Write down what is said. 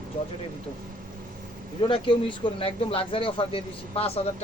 জর্জেটের ভিতর। ভিডিওটা কেউ মিস করেন না, একদম লাক্সারি অফার দিয়ে দিচ্ছি 5000।